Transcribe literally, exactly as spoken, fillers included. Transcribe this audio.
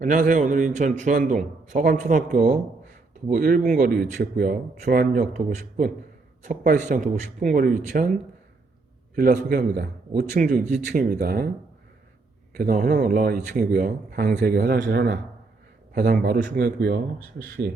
안녕하세요. 오늘 인천 주안동 석암초등학교 도보 일 분 거리 위치했고요. 주안역 도보 십 분, 석바위시장 도보 십 분 거리 위치한 빌라 소개합니다. 오 층 중 이 층입니다. 계단 하나 올라가 이 층이고요. 방 세 개, 화장실 하나, 바닥 마루 시공했고요. 샤시.